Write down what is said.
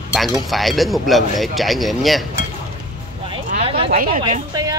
Bạn cũng phải đến một lần để trải nghiệm nha. Có quẩy rồi kìa.